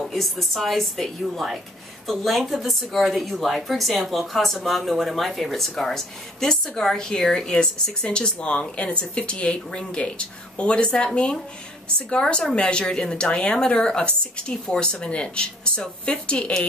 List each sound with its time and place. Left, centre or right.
0.0 s a woman's voice: centre; by 11.1 s left
12.1 s a woman's voice: centre